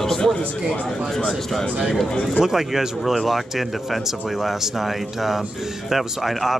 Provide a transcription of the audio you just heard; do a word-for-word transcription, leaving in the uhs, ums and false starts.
So that's what I just try to do. It looked like you guys were really locked in defensively last night. Um, that was I